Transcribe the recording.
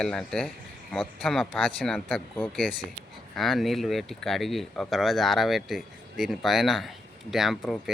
అంటే మొత్తం ఆ పాచినంతా గోకేసి నీళ్ళు పెట్టి కడిగి ఒకరోజు ఆరబెట్టి దీనిపైన డ్యాంప్ ప్రూఫ్.